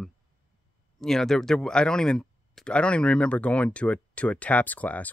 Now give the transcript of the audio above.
You know, I don't even remember going to a TAPS class.